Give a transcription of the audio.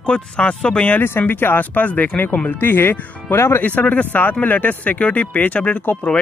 आपको 742 MB के आसपास देखने को मिलती है। और यहाँ पर इस अपडेट के साथ में latest security patch update को प्रोवाइड।